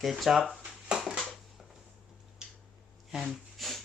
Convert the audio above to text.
Ketchup. Yan.